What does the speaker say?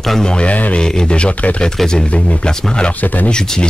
De mon REER est déjà très, très, très élevé, mes placements. Alors cette année, j'utilise